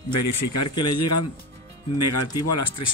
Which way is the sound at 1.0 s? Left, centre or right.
Left.